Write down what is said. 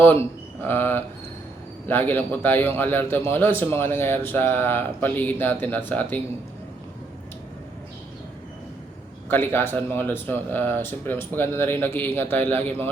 Lagi lang po tayong alerto, mga lods, sa mga nangyayari sa paligid natin at sa ating kalikasan, mga lods, no? Siyempre mas maganda na rin nag-iingat tayo lagi, mga